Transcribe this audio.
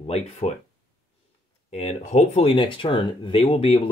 Lightfoot. And hopefully next turn, they will be able